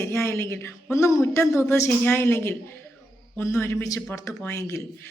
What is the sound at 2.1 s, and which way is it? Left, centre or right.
Speech, left.